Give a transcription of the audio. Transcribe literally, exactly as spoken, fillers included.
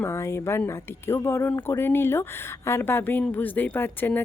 মা এবার নাতিকেও বরণ করে নিল। আর বাবিন বুঝতেই পারছে না।